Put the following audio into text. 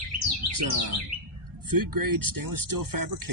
It's a food grade stainless steel fabrication.